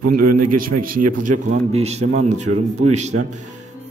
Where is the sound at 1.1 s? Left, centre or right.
Right.